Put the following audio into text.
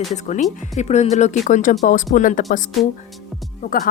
చేసేసుకొని ఇప్పుడు ఇందులోకి కొంచెం పావు స్పూన్ అంత పసుపు, ఒక